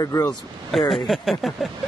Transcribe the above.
Grylls Perry.